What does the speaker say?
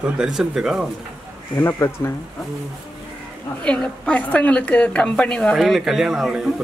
தரிசனத்துக்காக வந்தோம். என்ன பிரச்சனை? எங்கள் பசங்களுக்கு கம்பெனி பையனுக்கு கல்யாணம் ஆகலையும்.